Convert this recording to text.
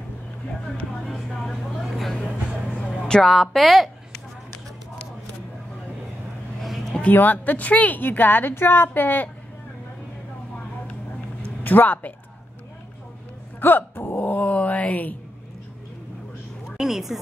Drop it. If you want the treat, you got to drop it. Drop it. Good boy. He needs his